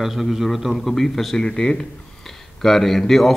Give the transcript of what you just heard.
पैसों की ज़रूरत है, उनको भी फैसिलिटेट कर रहे हैं। दे।